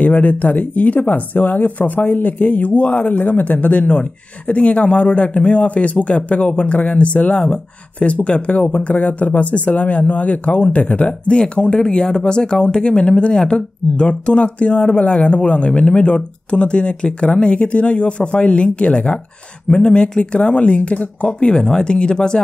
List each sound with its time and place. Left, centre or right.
0.0 s speech: left